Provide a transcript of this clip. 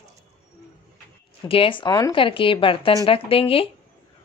Gas on करके बर्तन रख देंगे।